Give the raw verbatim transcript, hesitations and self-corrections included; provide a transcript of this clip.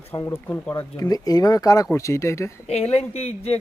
সংরক্ষণ করার জন্য। কিন্তু এইভাবে কারা করছে এটা এটা? এলএনটি যে।